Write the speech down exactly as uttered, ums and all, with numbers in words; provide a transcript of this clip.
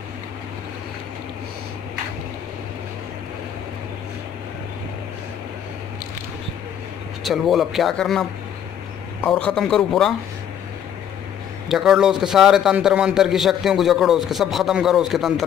चल बोल, अब क्या करना? और ख़त्म करूँ पूरा? जकड़ लो उसके सारे तंत्र मंत्र की शक्तियों को, जकड़ो उसके, सब ख़त्म करो उसके तंत्र।